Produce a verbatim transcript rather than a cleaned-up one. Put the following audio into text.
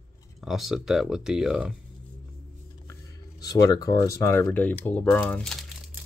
I'll set that with the uh, sweater card. It's not every day you pull a bronze.